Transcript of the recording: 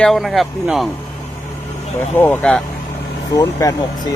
ยวนะครับ พี่น้อง เบอร์โทรกะ 086